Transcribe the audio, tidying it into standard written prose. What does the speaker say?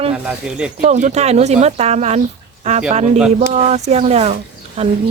นั่นล่ะสิเลข โค้งสุดท้ายหนูสิมาตามอันอาฝันดีบ่เสี่ยงแล้วอัน